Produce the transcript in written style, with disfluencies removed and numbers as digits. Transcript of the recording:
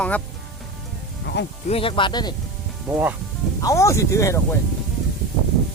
องครับ เอาถือให้จักบาทได้นี่ บ่ เอาสิถือให้ดอกเว้ย